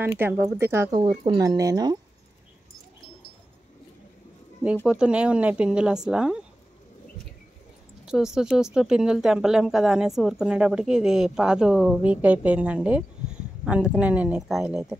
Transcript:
అని తెంపబుద్ధి కాక ఊరుకున్నాను నేను. దిగిపోతూనే ఉన్నాయి పిందులు. అసలు చూస్తూ చూస్తూ పిందులు తెంపలేం కదా అనేసి ఊరుకునేటప్పటికి ఇది పాదు వీక్ అయిపోయిందండి. అందుకనే నేను ఈ కాయలు అయితే.